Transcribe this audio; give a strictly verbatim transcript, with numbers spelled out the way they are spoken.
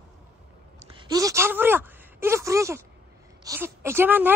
Elif gel buraya. Elif buraya gel. Elif, Egemen nerede?